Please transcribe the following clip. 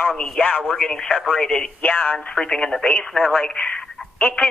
Me, yeah, we're getting separated. Yeah, I'm sleeping in the basement. Like, it did.